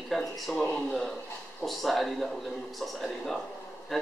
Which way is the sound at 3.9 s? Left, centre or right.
Centre.